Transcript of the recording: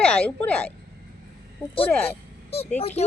আয়, উপরে আয়, উপরে আয়, দেখি।